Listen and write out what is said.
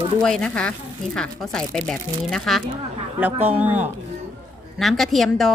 ด้วยนะคะ นี่ค่ะเขาใส่ไปแบบนี้นะคะ แล้วก็ น้ำกระเทียมด